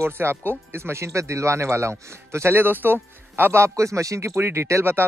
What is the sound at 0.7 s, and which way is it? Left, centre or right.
Speech, right.